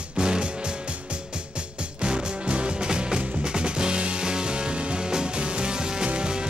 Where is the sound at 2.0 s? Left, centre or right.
Right.